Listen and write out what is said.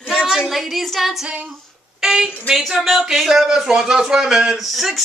Nine ladies dancing. 8 maids are milking. 7 swans are swimming. 6.